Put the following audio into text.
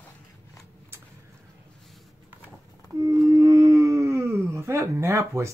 Ooh, that nap was